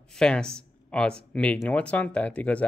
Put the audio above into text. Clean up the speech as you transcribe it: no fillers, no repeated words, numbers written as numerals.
Fence az még 80, tehát igazából.